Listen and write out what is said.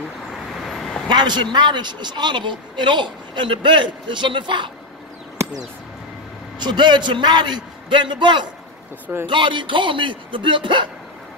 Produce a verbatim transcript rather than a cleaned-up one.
The Bible said marriage is honorable in all, and the bed is undefiled. Yes. So better to marry than to burn. That's right. God didn't call me to be a pimp.